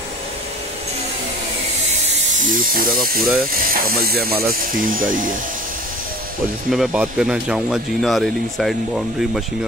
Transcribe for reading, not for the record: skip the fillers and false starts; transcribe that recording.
ये पूरा का पूरा कमल जयमाला थीम का ही है। और जिसमें मैं बात करना चाहूँगा जीना railing side boundary machine का।